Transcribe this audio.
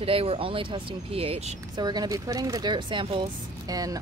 Today we're only testing pH, so we're going to be putting the dirt samples in